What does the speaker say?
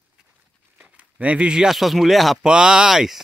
Vem vigiar suas mulheres, rapaz.